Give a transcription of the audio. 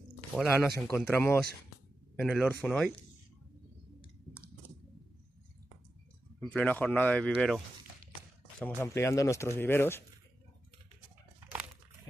Hola, nos encontramos en el Orfun hoy, en plena jornada de vivero. Estamos ampliando nuestros viveros.